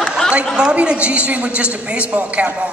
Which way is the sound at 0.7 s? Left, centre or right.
Right.